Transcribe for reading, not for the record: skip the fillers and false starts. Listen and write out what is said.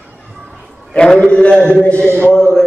أعوذ بالله من الشيطان.